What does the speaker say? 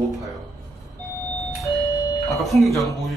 높아요. 아까 풍경 잠깐.